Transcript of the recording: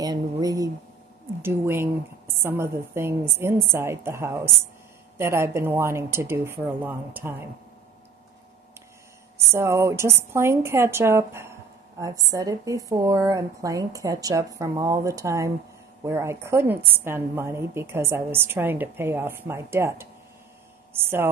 And redoing some of the things inside the house that I've been wanting to do for a long time. So just playing catch up. I've said it before, I'm playing catch up from all the time where I couldn't spend money because I was trying to pay off my debt. So